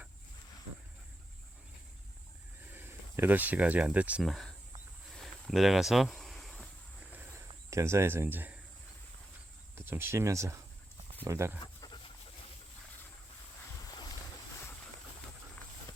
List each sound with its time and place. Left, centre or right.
2.7 s speech: right
4.2 s speech: centre
5.1 s a sound: centre
7.7 s speech: right
9.7 s speech: right
11.6 s dog: left